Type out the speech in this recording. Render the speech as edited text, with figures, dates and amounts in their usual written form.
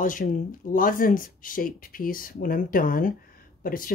lozenge shaped piece when I'm done, but it's just